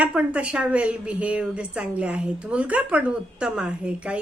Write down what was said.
पण तशा वेल बिहेव्ड, चांगल्या आहेत. मुलगा पण उत्तम आहे, काही.